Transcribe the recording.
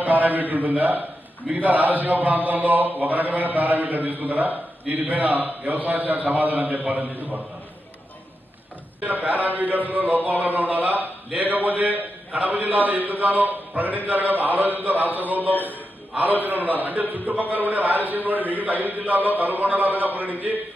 Parameter ఉంటుందా? మిగతా రాయలసీమ ప్రాంతంలో ఒక రకమైన పారామీటర్ తీసుకుంటారా? దీనిపైన వ్యవసాయ శాఖ సమాధానం చెప్పాలని చెప్పి కోరుతాను. పారామీటర్స్ లో లోపాలను ఉండాలా, లేకపోతే కడప జిల్లాలో ఎందుకానో ప్రకటించాలని ఒక ఆలోచనతో రాష్ట్ర ప్రభుత్వం ఆలోచన ఉండాలి. అంటే చుట్టుపక్కల ఉండే రాయలసీమలోని మిగతా 5 జిల్లాల్లో కరువు మండలాలుగా ప్రకటించి.